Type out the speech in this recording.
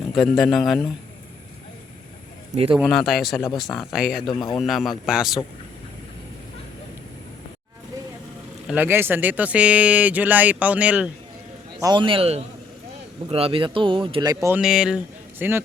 Ang ganda ng ano. Dito muna tayo sa labas, nakakahiya doon mauna magpasok. Hello guys, andito si July Paunil. Paunil. Oh, grabe na to, oh. July Paunil. Sino?